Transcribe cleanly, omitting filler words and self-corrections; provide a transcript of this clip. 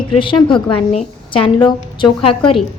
કૃષ્ણ ભગવાનને ચાંદલો ચોખા કરી.